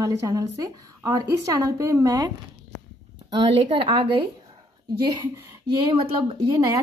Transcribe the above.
वाले चैनल से। और इस चैनल पे मैं लेकर आ गई ये मतलब ये नया।